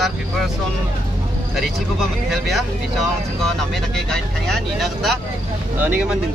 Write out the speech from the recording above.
Preparation Richilkoba mitelbea, bisong chingko name dake guide ka·enga nina gita. Unigimin.